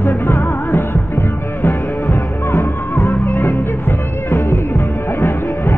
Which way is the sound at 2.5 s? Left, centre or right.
Left.